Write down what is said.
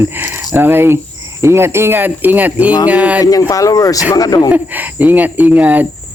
Okay. Ingat, ingat, ingat, ingat. Dumami yung kanyang followers, mga dong. Ingat, ingat.